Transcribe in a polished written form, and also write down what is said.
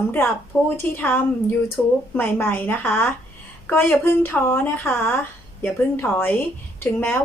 ำหรับผู้ที่ทำ YouTube ใหม่ๆนะคะ ก็อย่าเพิ่งท้อนะคะ อย่าเพิ่งถอย ถึงแม้